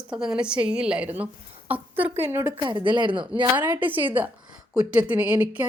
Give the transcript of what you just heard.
ഉസ്താദ് അങ്ങനെ ചെയ്യില്ലായിരുന്നു. അത്രക്കും എന്നോട് കരുതലായിരുന്നു. ഞാനായിട്ട് ചെയ്ത കുറ്റത്തിന്.